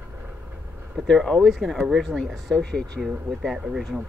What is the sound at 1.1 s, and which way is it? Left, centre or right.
Speech, centre.